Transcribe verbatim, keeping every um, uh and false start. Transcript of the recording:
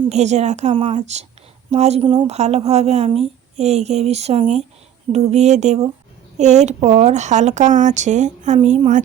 ভেজে রাখা মাছ। মাছগুলো ভালোভাবে আমি এই গ্রেভির সঙ্গে ডুবিয়ে দেব। এরপর হালকা আঁচে আমি মাছ।